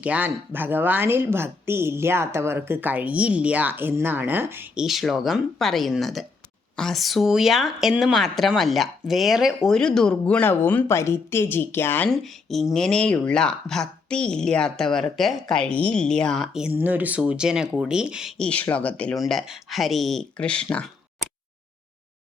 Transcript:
ഭഗവാനിൽ ഭക്തി ഇല്ലാത്തവർക്ക് കഴിയില്ല എന്നാണ് ഈ ശ്ലോകം പറയുന്നത്. അസൂയ എന്ന് മാത്രമല്ല, വേറെ ഒരു ദുർഗുണവും പരിത്യജിക്കാൻ ഇങ്ങനെയുള്ള ഭക്തിയില്ലാത്തവർക്ക് കഴിയില്ല എന്നൊരു സൂചന കൂടി ഈ ശ്ലോകത്തിലുണ്ട്. ഹരേ കൃഷ്ണ.